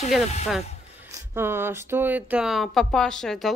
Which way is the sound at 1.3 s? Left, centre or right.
Centre.